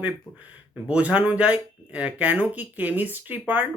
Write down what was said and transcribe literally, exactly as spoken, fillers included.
বোঝানো যায়, কেন কি কেমিস্ট্রি পার্ট।